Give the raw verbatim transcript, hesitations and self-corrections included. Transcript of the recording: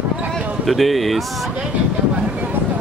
Today is.